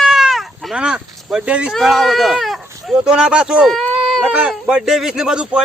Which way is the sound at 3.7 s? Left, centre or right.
Centre.